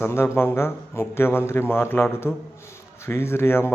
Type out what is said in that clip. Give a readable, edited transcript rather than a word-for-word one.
సందర్భంగా ముఖ్యమంత్రి మాట్లాడుతూ ఫీజు.